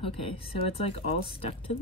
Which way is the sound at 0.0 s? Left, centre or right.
Left.